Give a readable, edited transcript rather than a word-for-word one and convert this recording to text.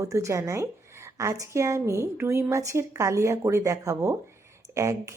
জানাই। আজকে আমি রুই মাছের কালিয়া করে দেখাবো। এক।